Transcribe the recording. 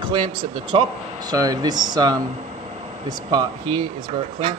Clamps at the top, so this part here is where it clamps.